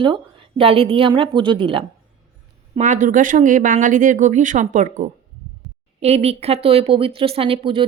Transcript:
ডালি দিয়ে আমরা পুজো দিলাম। মা দুর্গার সঙ্গে বাঙালিদের গভীর সম্পর্ক। এই বিখ্যাত এই পবিত্র স্থানে পুজো।